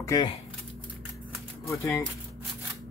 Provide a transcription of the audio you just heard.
Okay, putting.